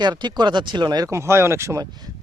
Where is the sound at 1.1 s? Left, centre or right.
Right.